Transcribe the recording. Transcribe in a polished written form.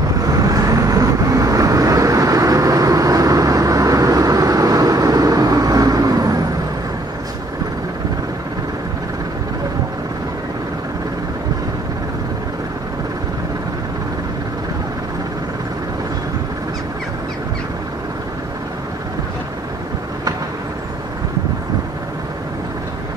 (no speech)